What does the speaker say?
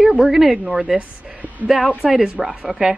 We're gonna ignore this. The outside is rough, okay?